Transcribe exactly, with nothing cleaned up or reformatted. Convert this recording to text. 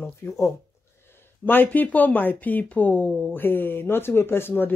Of you all. My people, my people, hey, nothing wey person no dey.